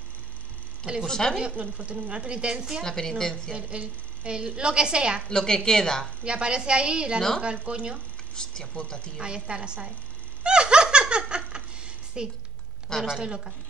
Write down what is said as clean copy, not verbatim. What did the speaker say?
El infortunio, no, el infortunio, no, la penitencia. La penitencia. No, lo que sea. Lo que queda. Y aparece ahí la ¿No? loca, el coño. Hostia puta, tío. Ahí está la SAE. Sí, yo no Ah, vale. estoy loca.